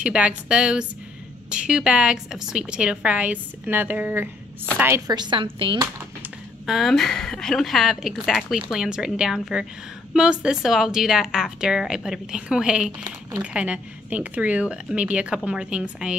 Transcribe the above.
2 bags of those, 2 bags of sweet potato fries, another side for something. I don't have exactly plans written down for most of this, so I'll do that after I put everything away and kind of think through maybe a couple more things I